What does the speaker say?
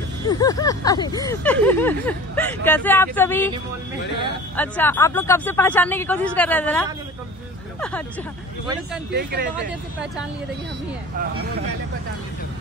कैसे आप सभी? अच्छा, आप लोग कब से पहचानने की कोशिश कर रहे थे ना? अच्छा, ये लोग कंफ्यूज थे, बहुत देर से पहचान लिए थे कि हम ही हैं।